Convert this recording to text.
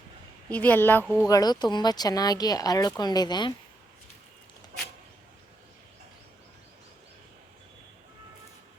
ಇದೆಲ್ಲ ಹೂಗಳು ತುಂಬ ಚೆನ್ನಾಗಿ ಅರಳ್ಕೊಂಡಿದೆ.